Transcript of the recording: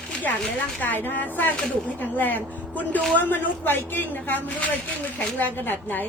ทุกอย่างในร่างกายนะคะสร้างกระดูกให้แข็งแรง คุณดูว่ามนุษย์ไวกิ้งนะคะ มนุษย์ไวกิ้งมันแข็งแรงขนาดไหน